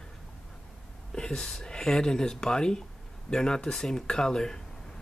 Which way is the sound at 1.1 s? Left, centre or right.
Centre.